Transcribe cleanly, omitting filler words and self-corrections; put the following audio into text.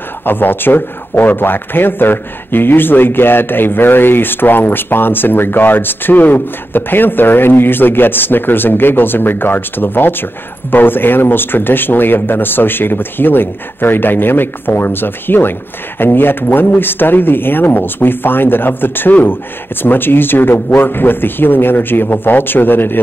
A vulture or a black panther, you usually get a very strong response in regards to the panther, and you usually get snickers and giggles in regards to the vulture. Both animals traditionally have been associated with healing, very dynamic forms of healing. And yet when we study the animals, we find that of the two, it's much easier to work with the healing energy of a vulture than it is.